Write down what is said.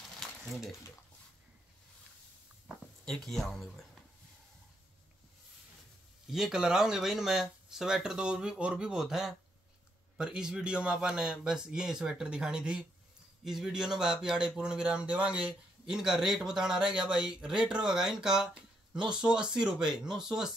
ये देख लो, एक ये आओगे भाई, ये कलर आओगे भाई इनमें। स्वेटर तो और भी बहुत हैं, पर इस वीडियो में आपां ने बस ये स्वेटर दिखानी थी। इस वीडियो ने भाई आप आड़े पूर्ण विराम देवांगे। इनका रेट बताना रह गया भाई, रेट रहेगा इनका 980 रुपये, 980।